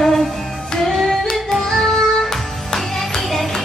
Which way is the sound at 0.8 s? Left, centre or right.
Centre.